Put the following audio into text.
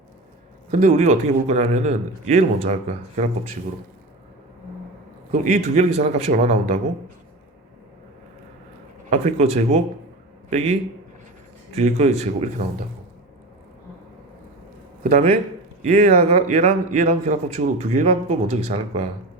근데 우리가 어떻게 볼 거냐면은 얘를 먼저 할 거야. 결합 법칙으로. 그럼 이 두 개를 계산한 값이 얼마 나온다고? 앞에 거 제곱 빼기 뒤에 거의 제곱 이렇게 나온다고. 그 다음에 얘랑 얘랑 결합 법칙으로 두 개만 또 먼저 계산할 거야.